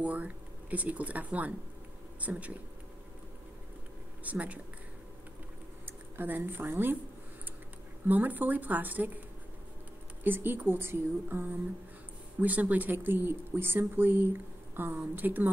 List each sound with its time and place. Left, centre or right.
0.0 s speech: right
4.2 s speech: right
5.9 s speech: right
8.1 s speech: right
10.2 s speech: right
12.4 s speech: right